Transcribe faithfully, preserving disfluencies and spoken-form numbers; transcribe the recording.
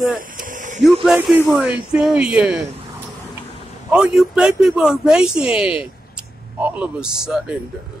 You black people are inferior. Oh, you black people are racist. All of a sudden, dude.